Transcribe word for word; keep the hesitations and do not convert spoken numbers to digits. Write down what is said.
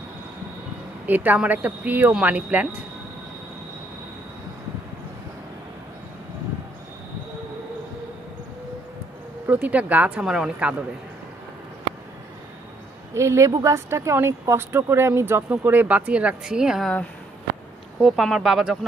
এটা আমার একটা প্রিয় মানি প্ল্যান্ট। প্রতিটা গাছ আমার অনেক আদরের। এই লেবু গাছটাকে অনেক কষ্ট করে আমি যত্ন করে বাঁচিয়ে রাখছি। হোপ আমার বাবা যখন